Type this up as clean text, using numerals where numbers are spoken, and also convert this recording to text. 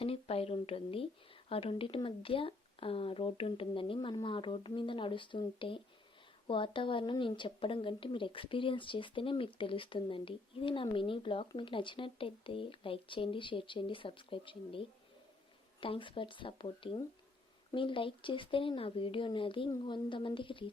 పైరు ఉంటుంది. ఆ రెండింటి మధ్య రోడ్డు ఉంటుందండి. మనం ఆ రోడ్డు మీద నడుస్తుంటే వాతావరణం నేను చెప్పడం కంటే మీరు ఎక్స్పీరియన్స్ చేస్తేనే మీకు తెలుస్తుందండి. ఇది నా మినీ బ్లాగ్. మీకు నచ్చినట్టయితే లైక్ చేయండి, షేర్ చేయండి, సబ్స్క్రైబ్ చేయండి. Thanks for supporting. మీరు లైక్ చేస్తేనే నా వీడియో అనేది ఇంకొంతమందికి రీచ్.